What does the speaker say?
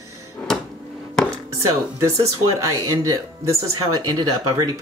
So this is what this is how it ended up. I've already